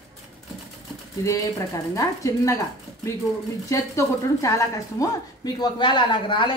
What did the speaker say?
ఇదే ప్రకారంగా చిన్నగా మీకు మీ చేతితో కుట్టడం చాలా కష్టము. మీకు ఒకవేళ అలాగ రాలే.